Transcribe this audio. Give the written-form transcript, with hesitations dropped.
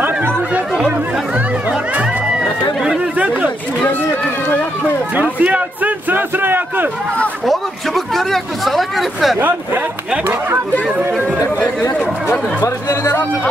Biriniz yakın. Birisi yaksın, sıra sıra yakın. Oğlum çubukları yakın salak herifler. Yak yak yak. Barış nereden alsın?